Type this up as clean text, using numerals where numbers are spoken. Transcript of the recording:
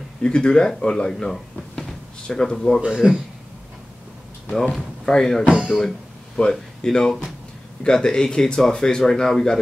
You could do that? Or like, no. Just check out the vlog right here. No? Probably not gonna do it. But, you know, we got the AK to our face right now. We got to